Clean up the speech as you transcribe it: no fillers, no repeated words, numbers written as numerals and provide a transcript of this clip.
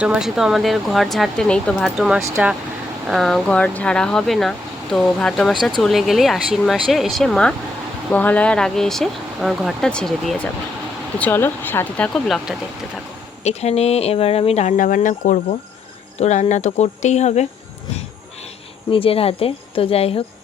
মাসে তো আমাদের ঘর ঝাড়তে নেই, তো ভাদ্র মাসটা ঘর ঝাড়া হবে না। তো ভাদ্র মাসটা চলে গেলেই আশ্বিন মাসে এসে মা মহালয়ার আগে এসে আমার ঘরটা ঝেড়ে দিয়ে যাবে। তো চলো সাথে থাকো, ব্লগটা দেখতে থাকো। এখানে এবার আমি রান্না বান্না করব। তো রান্না তো করতেই হবে নিজের হাতে। তো যাই হোক।